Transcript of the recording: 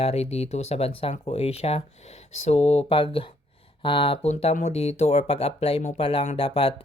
Dito sa bansang Croatia. So pag punta mo dito or pag-apply mo pa lang, dapat